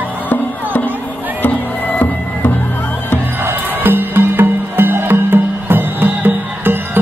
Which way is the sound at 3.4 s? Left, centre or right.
Right.